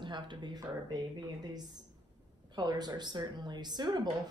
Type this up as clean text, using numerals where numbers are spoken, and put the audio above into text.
Have to be for a baby. These colors are certainly suitable.